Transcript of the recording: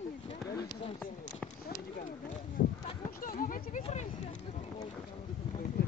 Так, ну что, давайте выстроимся.